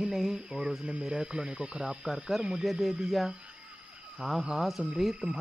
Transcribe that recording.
नहीं, और उसने मेरे खिलौने को ख़राब कर कर मुझे दे दिया। हाँ हाँ सुंदरी,